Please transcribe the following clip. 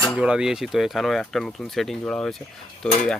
জোড়া দিয়েছি। তো এখানেও একটা নতুন সেটিং জোড়া হয়েছে। তো এই।